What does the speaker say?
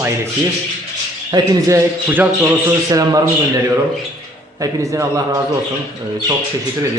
Ailesiyiz. Hepinize kucak dolusu selamlarımı gönderiyorum. Hepinizden Allah razı olsun. Çok teşekkür ediyorum.